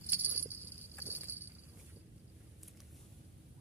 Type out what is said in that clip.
(no speech)